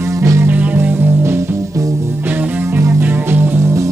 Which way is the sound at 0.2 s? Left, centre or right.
Right.